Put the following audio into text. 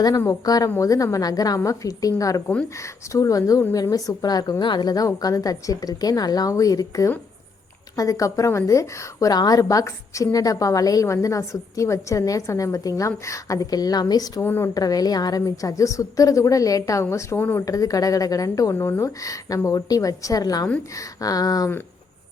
தான் நம்ம உட்காரும் போது நம்ம நகராமல் ஃபிட்டிங்காக இருக்கும். ஸ்டூல் வந்து உண்மையாலுமே சூப்பராக இருக்குங்க. அதில் தான் உட்காந்து தச்சிட்ருக்கேன், நல்லாவும் இருக்குது. அதுக்கப்புறம் வந்து ஒரு 6 பாக்ஸ் சின்ன டப்பா வளையல் வந்து நான் சுற்றி வச்சுருந்தேன் சொன்னேன் பார்த்தீங்களா. அதுக்கு எல்லாமே ஸ்டோன் ஒட்டுற வேலையை ஆரம்பித்தாச்சு. சுற்றுறது கூட லேட் ஆகுங்க. ஸ்டோன் ஒட்டுறது கட கட கடன்ட்டு ஒன்று ஒன்று நம்ம ஒட்டி வச்சிடலாம்.